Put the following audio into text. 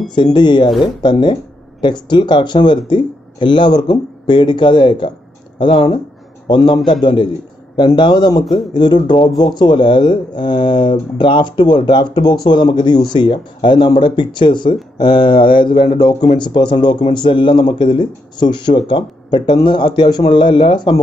Send ചെയ്യാതെ തന്നെ ടെക്സ്റ്റിൽ കറക്ഷൻ വരുത്തി എല്ലാവർക്കും പേടിക്കാതെ അയക്കാം. അതാണ് ഒന്നാമത്തെ അഡ്വാൻറ്റേജ്. രണ്ടാമത്, നമുക്ക് ഇതൊരു ഡ്രോപ്പ് ബോക്സ് പോലെ, അതായത് ഡ്രാഫ്റ്റ് ബോക്സ് പോലെ നമുക്കിത് യൂസ് ചെയ്യാം. അതായത് നമ്മുടെ പിക്ചേഴ്സ്, അതായത് വേണ്ട documents, personal documents എല്ലാം നമുക്കിതിൽ സൂക്ഷിച്ചു വെക്കാം. പെട്ടെന്ന് അത്യാവശ്യമുള്ള എല്ലാ സംഭവം.